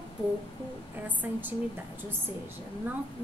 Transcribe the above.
Pouco essa intimidade, ou seja, não.